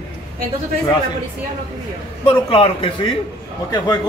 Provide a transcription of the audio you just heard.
Entonces usted dice que la policía lo cubrió. Bueno, claro que sí, porque fue.